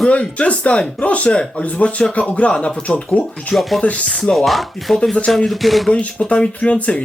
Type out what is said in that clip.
Ej, przestań, proszę! Ale zobaczcie, jaka ograła na początku. Rzuciła potę slowa i potem zaczęła mnie dopiero gonić potami trującymi.